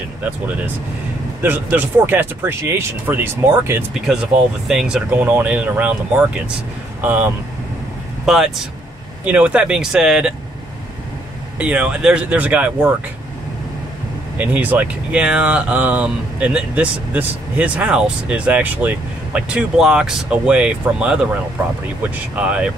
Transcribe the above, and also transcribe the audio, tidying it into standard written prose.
That's what it is. There's a forecast depreciation for these markets because of all the things that are going on in and around the markets. But, you know, with that being said, you know, there's a guy at work, and he's like, yeah, and this his house is actually like 2 blocks away from my other rental property, which I